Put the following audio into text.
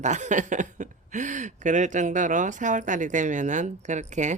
그럴 정도로 4월달이 되면은 그렇게.